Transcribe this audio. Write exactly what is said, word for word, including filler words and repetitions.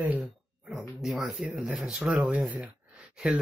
El, bueno, iba a decir, el defensor de la audiencia. El